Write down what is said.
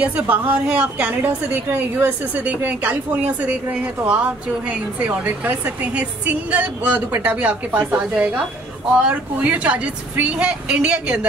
से बाहर हैं, आप कनाडा से देख रहे हैं, यूएसए से देख रहे हैं, कैलिफोर्निया से देख रहे हैं, तो आप जो है इनसे ऑर्डर कर सकते हैं। सिंगल दुपट्टा भी आपके पास आ जाएगा और courier charges free है इंडिया के अंदर।